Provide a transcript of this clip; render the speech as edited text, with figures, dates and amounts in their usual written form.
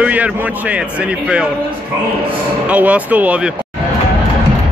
You had one chance and you failed. Oh well, I still love you.